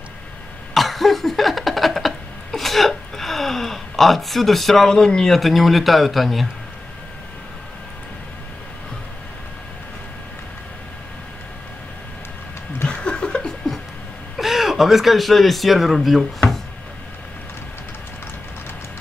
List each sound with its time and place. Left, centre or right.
0.7 s a sound: centre
13.0 s chuckle: centre
14.3 s speech: centre